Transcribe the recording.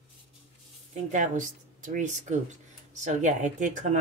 I think that was 3 scoops. So yeah, it did come